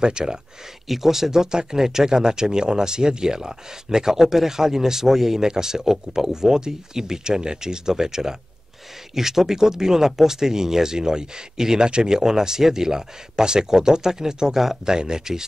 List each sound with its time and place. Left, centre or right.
0.0 s speech: right
0.8 s speech: centre
14.9 s speech: right